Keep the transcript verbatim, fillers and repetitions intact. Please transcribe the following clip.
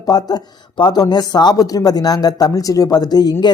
பார்த்த பார்த்தோன்னே சாபுத்திரியும் பார்த்தீங்கன்னா அங்கே தமிழ் செல்வியை பார்த்துட்டு இங்கே.